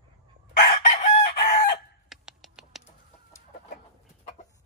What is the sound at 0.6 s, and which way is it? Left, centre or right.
Chicken, left.